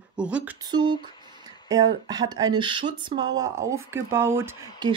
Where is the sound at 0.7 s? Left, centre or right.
Centre.